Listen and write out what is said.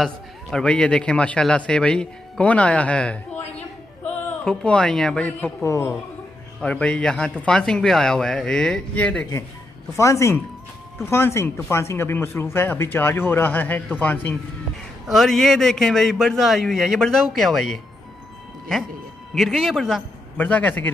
और भाई ये देखें माशाल्लाह से भाई कौन आया है, फुप्पो आई हैं भाई, फुप्पो। और भाई यहाँ तूफान सिंह भी आया हुआ है। ये देखें तूफान सिंह, तूफान सिंह, तूफान सिंह अभी मसरूफ़ है, अभी चार्ज हो रहा है तूफान सिंह। और ये देखें भाई बर्जा आई हुई है। ये बर्जा को क्या हुआ, ये है गिर गई है बर्जा? बर्जा कैसे गिर?